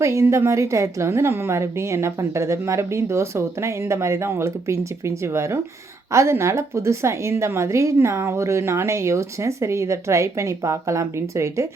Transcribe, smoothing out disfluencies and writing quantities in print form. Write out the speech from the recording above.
இப்போ இந்த மாதிரி டயத்தில் வந்து நம்ம மறுபடியும் என்ன பண்ணுறது, மறுபடியும் தோசை ஊற்றினா இந்த மாதிரி தான் உங்களுக்கு பிஞ்சு பிஞ்சு வரும். அதனால் புதுசாக இந்த மாதிரி நானே யோசித்தேன், சரி இதை ட்ரை பண்ணி பார்க்கலாம் அப்படின்னு சொல்லிட்டு.